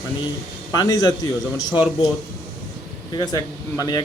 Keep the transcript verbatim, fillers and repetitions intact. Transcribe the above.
মানে পানি জাতীয়, যেমন শরবত, ঠিক আছে, এক মানে এক।